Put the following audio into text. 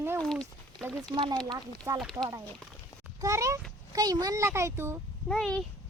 नाही ऊस, लगेच म्हणायला लागली चला तोडायला. का रे, काही म्हणला काय तू? नाही.